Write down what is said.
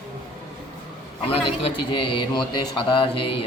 আমরা দেখতে পাচ্ছি যে এর মধ্যে সাদা যেই।